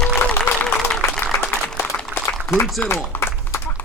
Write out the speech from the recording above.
둘째로.